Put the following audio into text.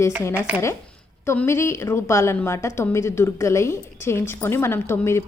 చేసైనా సరే 9 రూపాయలన్నమాట, 9 దుర్గలై చేయించుకొని మనం 9.